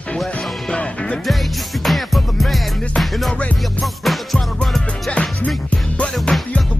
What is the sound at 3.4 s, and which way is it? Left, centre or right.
Music, left.